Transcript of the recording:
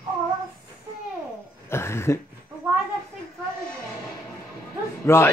Oh, that's sick. But why is everything frozen? Right.